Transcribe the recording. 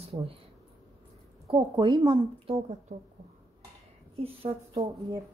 Sloj. Koliko imam toga, toliko. I sad to lijepo.